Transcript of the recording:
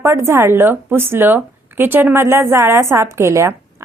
पट झाडलं, पुसलं, किचनमधल्या जाळ्या साफ केल्या.